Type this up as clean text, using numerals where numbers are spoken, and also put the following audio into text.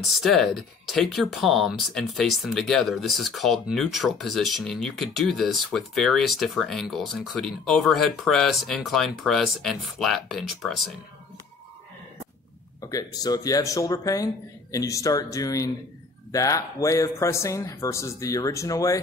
Instead, take your palms and face them together. This is called neutral positioning. You could do this with various different angles, including overhead press, incline press, and flat bench pressing. Okay, so if you have shoulder pain and you start doing that way of pressing versus the original way,